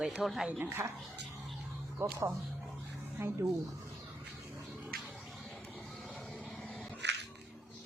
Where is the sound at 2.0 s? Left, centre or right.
Right.